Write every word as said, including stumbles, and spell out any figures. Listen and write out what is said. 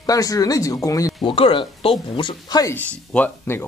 但是那几个光翼，我个人都不是太喜欢那个。